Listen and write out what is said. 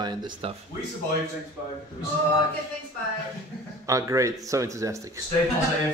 And this stuff. We survived. Thanks, bye. Oh, okay, thanks, bye. Ah, great, so enthusiastic. Stay positive.